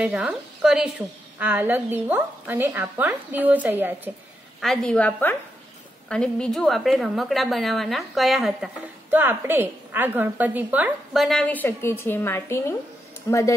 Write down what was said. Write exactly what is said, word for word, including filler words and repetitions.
રંગ કરીશું. આ અલગ દીવો અને આ પણ દીવો તૈયાર છે. આ દીવા પણ. અને બીજું આપણે રમકડા બનાવવાના કયા હતા, તો આપણે આ ગણપતિ પણ બનાવી શકીએ છીએ માટીની મદદ.